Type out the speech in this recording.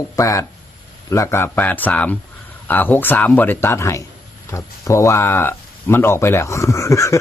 68 แล้วก็ 83 63 บ่ได้ตัดให้ ครับ เพราะว่ามันออกไปแล้ว